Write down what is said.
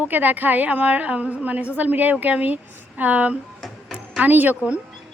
ওকে দেখাই আমার মানে সোশ্যাল মিডিয়ায় ওকে আমি আনি যখন।